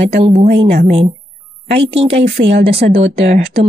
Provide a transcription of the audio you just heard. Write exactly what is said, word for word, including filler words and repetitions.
At ang buhay namin. I think I failed as a daughter to.